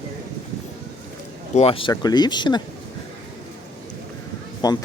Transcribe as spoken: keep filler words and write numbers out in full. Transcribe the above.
Площа Коліївщини. Фонтан.